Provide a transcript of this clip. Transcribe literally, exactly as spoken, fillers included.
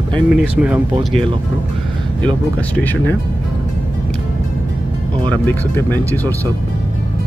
Nine minutes में हम पहुंच गए लफबरो। ये लफबरो का स्टेशन है और आप देख सकते हैं बेंचेस और सब।